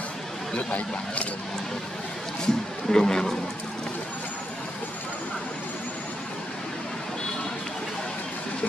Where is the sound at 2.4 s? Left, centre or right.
Centre.